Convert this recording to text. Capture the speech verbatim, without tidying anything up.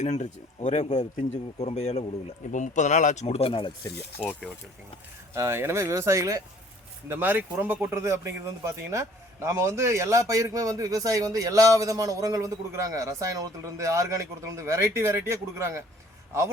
நின்றுச்சு. ஒரே கு- பிஞ்சு குறும்பையால விழுகல. இப்போ முப்பது நாள் ஆச்சு. முப்பது நாள் ஆச்சு, சரியா. ஓகே ஓகே ஓகேங்க. எனவே விவசாயிகளே, இந்த மாதிரி குரம்பை கொட்டுறது அப்படிங்கிறது வந்து பார்த்தீங்கன்னா நாம வந்து எல்லா பயிருக்குமே வந்து விவசாயி வந்து எல்லா விதமான உரங்கள் வந்து கொடுக்குறாங்க. ரசாயன உரத்துலேருந்து ஆர்கானிக் உரத்துலேருந்து வெரைட்டி வெரைட்டியாக கொடுக்குறாங்க.